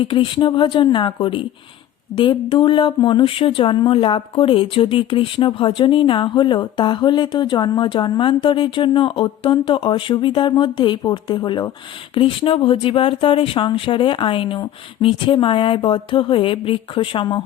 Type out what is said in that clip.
কৃষ্ণ ভজন না করি। দেবদুর্লভ মনুষ্য জন্ম লাভ করে যদি কৃষ্ণ ভজনই না হলো, তাহলে তো জন্ম জন্মান্তরের জন্য অত্যন্ত অসুবিধার মধ্যেই পড়তে হলো। কৃষ্ণ ভজিবার তরে সংসারে আইনু, মিছে মায়ায় বদ্ধ হয়ে বৃক্ষসম।